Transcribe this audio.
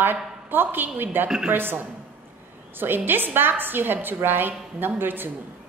Talking with that person. So in this box, you have to write number 2.